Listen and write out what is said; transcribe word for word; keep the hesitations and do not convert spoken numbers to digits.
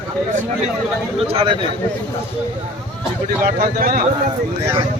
ছাড়েনি। গার্ড থাকতে হবে না।